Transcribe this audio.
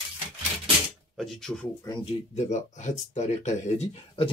غادي تشوفوا عندي دابا هاد الطريقة هادي. غادي.